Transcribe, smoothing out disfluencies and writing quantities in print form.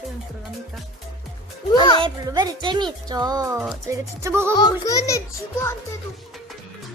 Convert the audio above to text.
그냥 들어갑니까? 안에 블루베리 잼이 있죠. 저 이거 진짜 먹어보고 싶어요. 근데 지구한테도.